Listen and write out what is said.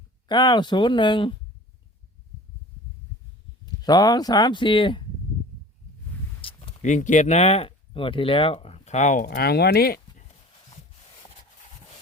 901 234 วิ่ง 7นะงวดที่แล้ว เข้า งวดนี้